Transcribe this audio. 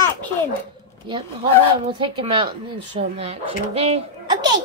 Action. Yep, hold on. We'll take him out and then show him the action, okay? Okay.